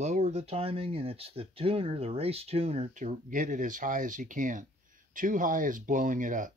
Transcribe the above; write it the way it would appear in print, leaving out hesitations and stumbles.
Lower the timing, and it's the tuner, the race tuner, to get it as high as he can. Too high is blowing it up.